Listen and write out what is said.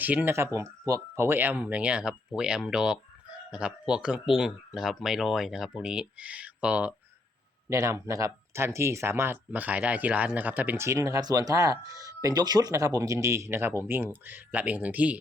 ชิ้นนะครับผมพวก power amp อย่างเงี้ยครับ power amp ดอกนะครับพวกเครื่องปรุงนะครับไมลอยนะครับพวกนี้ ก็ แนะนำนะครับท่านที่สามารถมาขายได้ที่ร้านนะครับ ถ้าเป็นชิ้นนะครับ ส่วนถ้าเป็นยกชุดนะครับ ผมยินดีนะครับ ผมวิ่งรับเองถึงที่